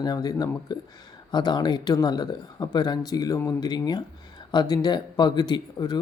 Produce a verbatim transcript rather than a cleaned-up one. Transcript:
മതി നമുക്ക്, അതാണ് ഏറ്റവും നല്ലത്. അപ്പോൾ ഒരു അഞ്ച് കിലോ മുന്തിരിങ്ങ, അതിന്റെ പകുതി ഒരു.